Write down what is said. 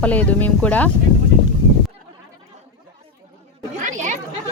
తప్పలేదు మేము కూడా.